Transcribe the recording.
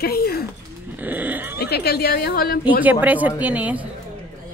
Es que aquel día había solo en polvo. ¿Y qué precio tiene eso?